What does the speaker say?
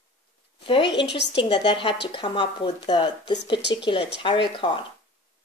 Very interesting that that had to come up with this particular tarot card.